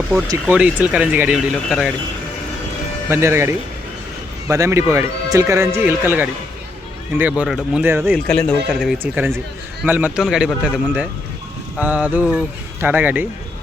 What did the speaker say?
ಚಿಕ್ಕೋಡಿ ಇಚಲಕರಂಜಿ ಗಾಡಿ ನೋಡಿ, ಇಲ್ಲಿ ಹೋಗ್ತಾರೆ ಗಾಡಿ, ಬಂದಿರೋ ಗಾಡಿ, ಬಾದಾಮಿ ಡಿಪೋ ಗಾಡಿ, ಇಚಲಕರಂಜಿ ಇಳಕಲ್ ಗಾಡಿ. ಹಿಂದೆ ಬೋರ್ಡ್ ಮುಂದೆ ಇರೋದು ಇಲ್ಕಲ್ಲಿಂದ ಹೋಗ್ತಾ ಇದ್ದೀವಿ ಇಚಲಕರಂಜಿ. ಆಮೇಲೆ ಮತ್ತೊಂದು ಗಾಡಿ ಬರ್ತಾಯಿದೆ ಮುಂದೆ, ಅದು ಟಾಟಾ ಗಾಡಿ.